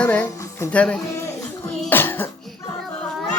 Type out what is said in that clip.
괜찮아.